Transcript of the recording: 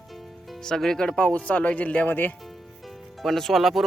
सगळीकडे पाऊस चालू आहे जिल्ह्यामध्ये, पण सोलापूर.